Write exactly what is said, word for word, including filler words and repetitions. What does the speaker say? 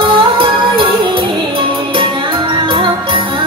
ยนะ